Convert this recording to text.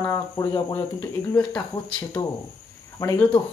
না, পড়ে যাওয়া পড়ে যাওয়া, কিন্তু এগুলো একটা হচ্ছে তো, মানে এগুলো তো।